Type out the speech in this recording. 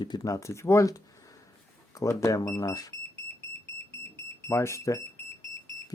15 вольт. Кладемо наш, бачите,